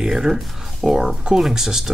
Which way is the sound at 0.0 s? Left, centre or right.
Centre.